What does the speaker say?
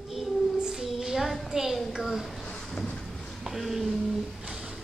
Y si yo tengo.